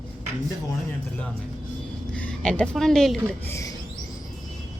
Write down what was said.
നിന്റെ ഫോണ് ഞാൻ തരില്ല തന്നെ. എന്റെ ഫോൺ എന്റെ കയ്യിലുണ്ട്.